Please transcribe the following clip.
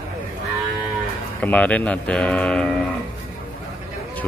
Kemarin ada.